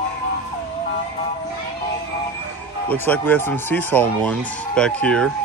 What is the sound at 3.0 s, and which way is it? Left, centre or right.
Speech, centre.